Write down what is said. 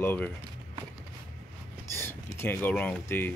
Over. You can't go wrong with these.